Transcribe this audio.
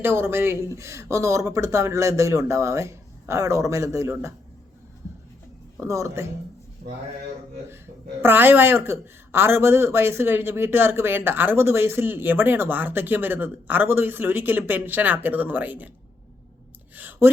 ഓർമ്മയിൽ ഒന്ന് ഓർമ്മപ്പെടുത്താൻ വേണ്ടിയുള്ള എന്തെങ്കിലും ഉണ്ടാവാവേ? അവിടെ ഓർമ്മയിൽ എന്തെങ്കിലും ഉണ്ടോ? ഒന്ന് ഓർത്തേ. പ്രായമായവർക്ക് 60 വയസ്സ് കഴിഞ്ഞ് വീട്ടുകാർക്ക് വേണ്ട. 60 വയസ്സിൽ എവിടെയാണ് വാർദ്ധക്യം വരുന്നത്? 60 വയസ്സിൽ ഒരിക്കലും പെൻഷൻ ആക്കരുതെന്ന് പറയും ഞാൻ.